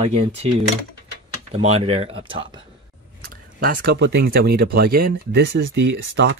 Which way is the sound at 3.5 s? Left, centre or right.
Right.